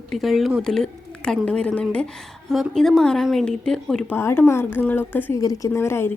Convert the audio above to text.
കുട്ടികളിൽ മുതൽ കണ്ടുവരുന്നുണ്ട്. അപ്പം ഇത് മാറാൻ വേണ്ടിയിട്ട് ഒരുപാട് മാർഗങ്ങളൊക്കെ സ്വീകരിക്കുന്നവരായിരിക്കും.